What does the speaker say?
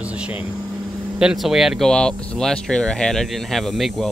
Was a shame. Then so we had to go out because the last trailer I had, I didn't have a MIG weld.